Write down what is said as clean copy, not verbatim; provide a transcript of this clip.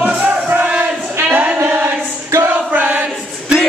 Friends and ex-girlfriends. The